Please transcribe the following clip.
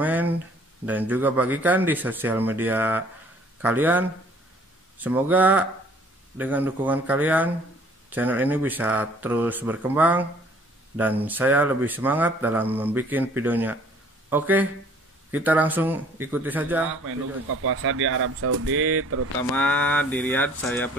Dan juga bagikan di sosial media kalian. Semoga dengan dukungan kalian, channel ini bisa terus berkembang dan saya lebih semangat dalam membuat videonya. Oke, kita langsung ikuti saja menu buka puasa di Arab Saudi, terutama di Riyadh. Saya.